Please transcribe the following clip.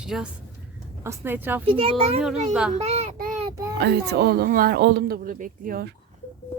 Aslında etrafını dolanıyoruz da. Evet, oğlum var. Oğlum da burada bekliyor.